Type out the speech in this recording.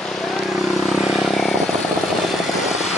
(no speech)